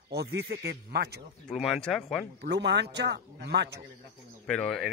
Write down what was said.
Os dice que es macho. ¿Pluma ancha, Juan? Pluma ancha, macho. Pero en